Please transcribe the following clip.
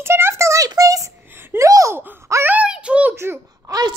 Turn off the light, please. No! I already told you. I